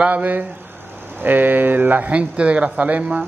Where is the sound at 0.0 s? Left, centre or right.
Right.